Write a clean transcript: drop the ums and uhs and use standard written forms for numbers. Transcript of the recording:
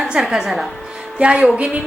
सारखा झाला. त्या योगिनी.